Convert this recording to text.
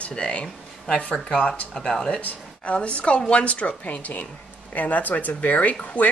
Today, and I forgot about it. This is called one-stroke painting, and that's why it's a very quick.